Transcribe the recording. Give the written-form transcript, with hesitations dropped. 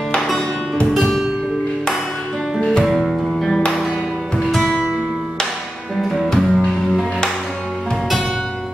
(no speech)